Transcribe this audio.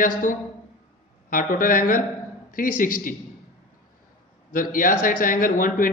असतो? हा total angle 360. जर या साईडचा अँगल 120.